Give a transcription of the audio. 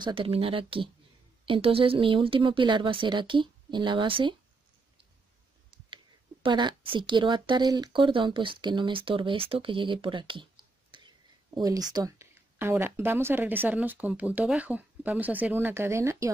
A terminar aquí. Entonces mi último pilar va a ser aquí, en la base, para si quiero atar el cordón, pues que no me estorbe esto, que llegue por aquí, o el listón. Ahora vamos a regresarnos con punto bajo, vamos a hacer una cadena y